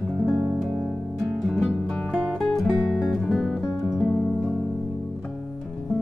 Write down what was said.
(no speech)